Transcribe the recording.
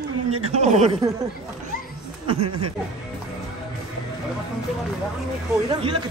Iya.